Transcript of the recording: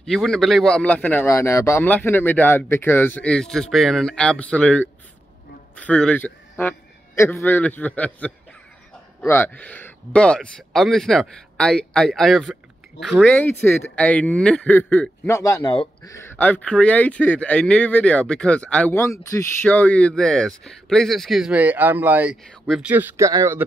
You wouldn't believe what I'm laughing at right now, but I'm laughing at my dad because he's just being an absolute foolish, foolish person. Right, but on this note, I have created a new, not that note, I've created a new video because I want to show you this. Please excuse me, I'm like, we've just got out of the